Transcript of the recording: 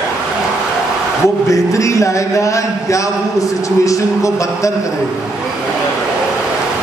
वो बेहतरी लाएगा या वो सिचुएशन को बदतर करेगा?